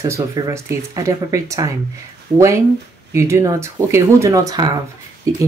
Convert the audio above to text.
Of Rivers State at the appropriate time. When you do not, okay, who do not have the